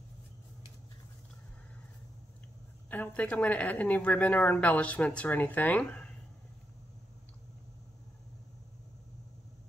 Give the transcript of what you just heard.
I don't think I'm going to add any ribbon or embellishments or anything.